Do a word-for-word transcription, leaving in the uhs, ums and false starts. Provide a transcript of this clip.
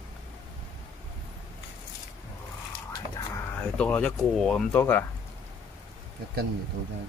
哇！太多啦，一個咁多噶啦。一斤嘢到啫。